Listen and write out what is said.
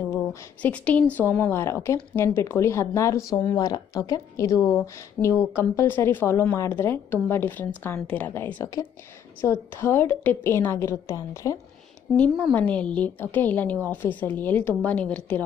ನೀವು 16 ಸೋಮವಾರ, ಓಕೆ, ನೆನ್ಪಿಟ್ಕೊಳ್ಳಿ, 16 ಸೋಮವಾರ, ಓಕೆ, ಇದು ನೀವು ಕಂಪಲ್ಸರಿ ಫಾಲೋ ಮಾಡಿದ್ರೆ ತುಂಬ difference ಕಾಣ್ತೀರಾ guys. Okay, so third tip ಏನಾಗಿರುತ್ತೆ ಅಂದರೆ, ನಿಮ್ಮ ಮನೆಯಲ್ಲಿ, ಓಕೆ, ಇಲ್ಲ ನೀವು ಆಫೀಸಲ್ಲಿ ಎಲ್ಲಿ ತುಂಬ ನೀವು ಇರ್ತೀರ.